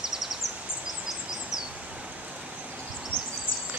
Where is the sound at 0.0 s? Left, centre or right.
Centre.